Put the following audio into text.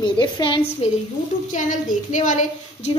मेरे फ्रेंड्स, मेरे YouTube channel देखने वाले जिन्होंने।